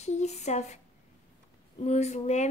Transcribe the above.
Piece of muslin.